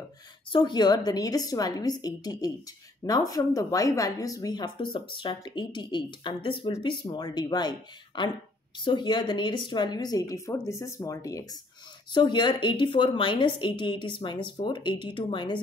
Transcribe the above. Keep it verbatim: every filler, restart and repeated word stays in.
So here the nearest value is eighty-eight. Now from the y values we have to subtract eighty-eight, and this will be small dy. And so here the nearest value is eighty-four, this is small dx. So here eighty-four minus eighty-eight is minus four, eighty-two minus